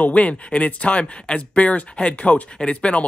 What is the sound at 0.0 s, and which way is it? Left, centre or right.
Speech, left.